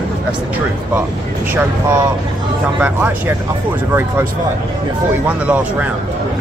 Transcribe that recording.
That's the truth. But he showed heart. He come back. I thought it was a very close fight. I thought he won the last round.